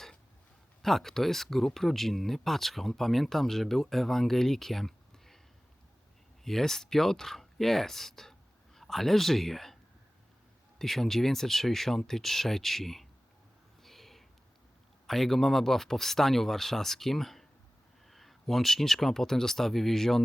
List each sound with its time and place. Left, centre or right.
0.8 s speech: centre
6.4 s speech: centre
10.8 s speech: centre
13.8 s a sound: centre
15.0 s speech: centre